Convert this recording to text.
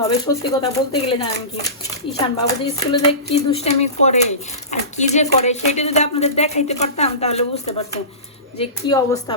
হবে। সত্যি কথা বলতে গেলে জানেন কি, ঈশান বাবু যে স্কুলে যে কি দুষ্টামি করে আর কি যে করে সেটা যদি আপনাদের দেখাইতে পারতাম তাহলে বুঝতে পারতেন যে কি অবস্থা।